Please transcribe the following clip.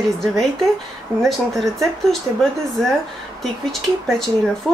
Здравейте! Днешната рецепта ще бъде за тиквички, печени на фурна.